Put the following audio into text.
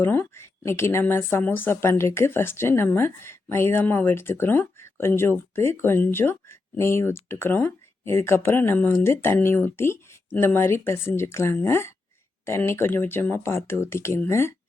போகிறோம். இன்றைக்கி நம்ம சமோசா பண்ணுறதுக்கு ஃபஸ்ட்டு நம்ம மைதா மாவு எடுத்துக்கிறோம். கொஞ்சம் உப்பு, கொஞ்சம் நெய் ஊற்றிக்கிறோம். இதுக்கப்புறம் நம்ம வந்து தண்ணி ஊற்றி இந்த மாதிரி பிசைஞ்சுக்கலாங்க. தண்ணி கொஞ்சம் கொஞ்சமாக பார்த்து ஊற்றிக்கோங்க.